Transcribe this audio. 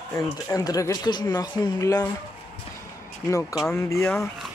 Entre que esto es una jungla, no cambia.